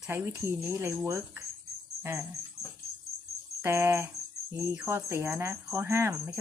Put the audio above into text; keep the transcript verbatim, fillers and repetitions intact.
ใช้วิธีนี้เลย work อ่า แต่มีข้อเสียนะ ข้อห้ามไม่ใช่